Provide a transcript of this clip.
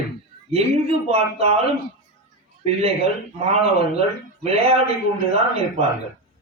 எங்கு பார்த்தாலும் பிள்ளைகள், மாணவர்கள் விளையாடி கொண்டுதான் இருப்பார்கள்.